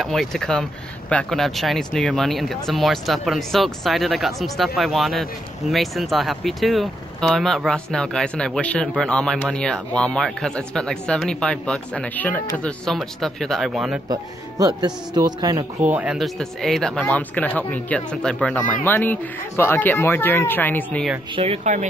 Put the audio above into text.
Can't wait to come back when I have Chinese New Year money and get some more stuff, but I'm so excited. I got some stuff I wanted. And Mason's all happy too. So I'm at Ross now, guys, and I wish I didn't burn all my money at Walmart because I spent like 75 bucks and I shouldn't because there's so much stuff here that I wanted. But look, this stool's kind of cool, and there's this A that my mom's gonna help me get since I burned all my money. But I'll get more during Chinese New Year. Show your car, Mason.